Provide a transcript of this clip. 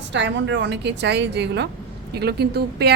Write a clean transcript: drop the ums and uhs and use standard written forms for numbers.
ডায়মন্ডের অনেকেই চাই যেগুলো, এগুলো কিন্তু পেয়ার।